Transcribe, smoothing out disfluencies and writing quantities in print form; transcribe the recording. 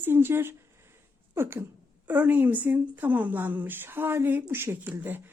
Zincir. Bakın örneğimizin tamamlanmış hali bu şekilde.